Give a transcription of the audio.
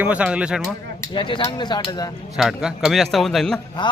किंमत सांगितलं शेठ मग? याचे चांगले 60,000. 60 का? कमी जास्त होऊन जाईल ना? हा.